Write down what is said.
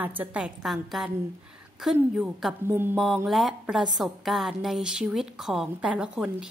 อาจจะแตกต่างกัน ขึ้นอยู่กับมุมมองและประสบการณ์ในชีวิตของแต่ละคน